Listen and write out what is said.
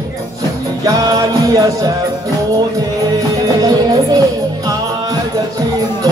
是呀咿呀想過你，多謝老師。愛的情。